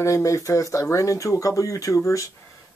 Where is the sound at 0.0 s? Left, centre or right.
Left.